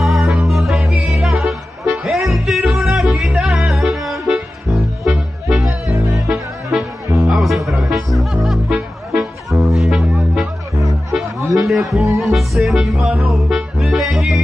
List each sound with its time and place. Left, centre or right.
0.0 s music: centre
5.6 s music: right
6.2 s music: centre
11.5 s music: centre